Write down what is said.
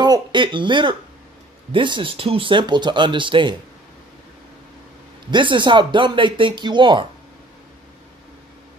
This is too simple to understand. This is how dumb they think you are.